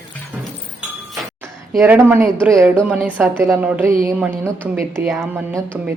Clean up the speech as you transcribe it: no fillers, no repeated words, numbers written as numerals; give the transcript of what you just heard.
ಎರಡು ಮನೆ ಇದ್ರು ಎರಡು ಮನೆ ಸಾತಿಲ್ಲ ನೋಡ್ರಿ. ಈ ಮನಿನೂ ತುಂಬೈತಿ, ಆ ಮನಿನೂ ತುಂಬೈತಿ.